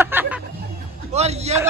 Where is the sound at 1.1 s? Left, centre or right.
Right.